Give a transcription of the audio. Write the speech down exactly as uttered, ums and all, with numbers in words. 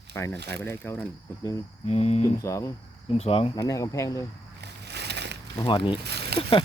ไปนั่นไปไปได้เก้านั่นจุดหนึ่ง อืม จุ่มสอง จุ่มสอง มันแนวกำแพงเลยมาหอดนี้